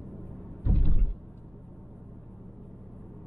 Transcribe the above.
(no speech)